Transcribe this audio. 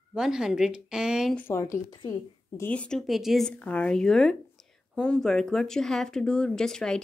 143. These two pages are your homework. What you have to do, just write.